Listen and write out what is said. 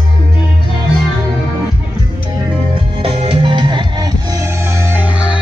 Di dalam hati.